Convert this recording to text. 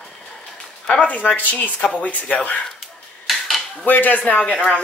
I bought these mac and cheese a couple weeks ago. We're just now getting around.